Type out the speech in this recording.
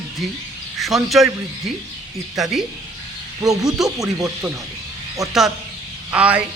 বৃদ্ধি, সঞ্চয় বৃদ্ধি ইত্যাদি প্রভূত পরিবর্তন হবে। অর্থাৎ আয়।